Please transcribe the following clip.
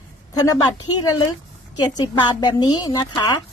ธนบัตรที่ระลึก 70 บาทแบบนี้นะคะ